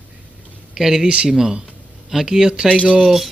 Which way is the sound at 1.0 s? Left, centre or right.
Right.